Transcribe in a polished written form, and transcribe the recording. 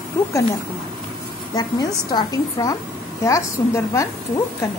To Kanyakumari. That means starting from here Sundarban to Kanyakumari.